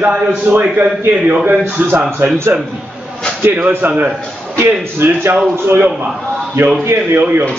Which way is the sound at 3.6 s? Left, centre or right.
Right.